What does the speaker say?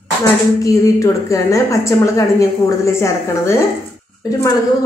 നടുവ് കീറിയിട്ട് കൊടുക്കുകയാണ്. പച്ചമുളകാണ് ഞാൻ കൂടുതൽ ചേർക്കണത്. ഒരു മുളക്.